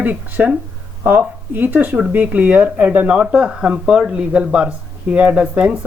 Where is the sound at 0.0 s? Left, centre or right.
Right.